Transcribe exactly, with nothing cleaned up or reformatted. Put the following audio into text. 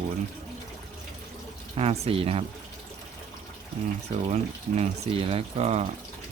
นย์ ห้าสี่นะครับ หนึ่งศูนย์หนึ่งสี่แล้วก็